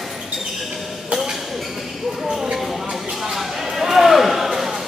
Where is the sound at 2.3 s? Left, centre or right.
Centre.